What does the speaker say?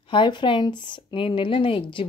Hi friends, నేను వెళ్ళిన.